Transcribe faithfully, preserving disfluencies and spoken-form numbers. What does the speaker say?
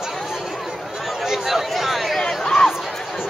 Every time.